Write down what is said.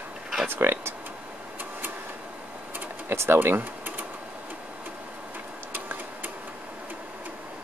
That's great. It's loading.